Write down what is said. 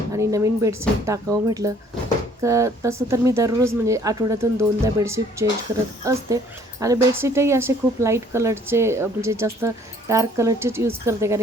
आणि नवीन बेडशीट टाकावं म्हटलं. तसं तर मी दररोज म्हणजे आठवड्यातून दोनदा बेडशीट चेंज करत असते आणि बेडशीटही असे खूप लाईट कलरचे, म्हणजे जास्त डार्क कलरचेच यूज करते, कारण.